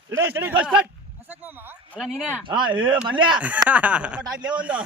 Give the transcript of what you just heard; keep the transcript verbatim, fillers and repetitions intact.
Ready, steady, go, start. ಅಲ್ಲ ನೀನೇ. ಹಾ, ಏ ಮಲ್ಯ, ಆಗ್ಲೇ ಒಂದು.